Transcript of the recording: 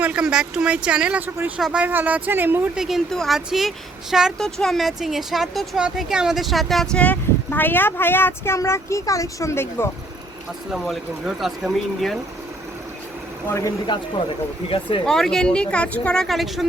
Welcome back to my channel. আশা করি সবাই ভালো আছেন। এই মুহূর্তে কিন্তু আছি সার্থ ছোঁয়া ম্যাচিংয়ে। সার্থ ছোঁয়া থেকে আমাদের সাথে আছে ভাইয়া। ভাইয়া, আজকে আমরা কি কালেকশন দেখব? আসসালামু আলাইকুম ভিউয়ার্স, আজকে আমি ইন্ডিয়ান অর্গেন্ডি কাজ করা দেখাবো, ঠিক আছে? অর্গেন্ডি কাজ করা কালেকশন।